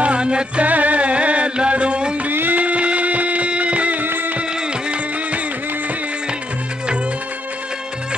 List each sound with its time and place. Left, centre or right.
0.0 s music: right
0.7 s music: right
2.3 s music: right
2.6 s music: right
4.0 s music: right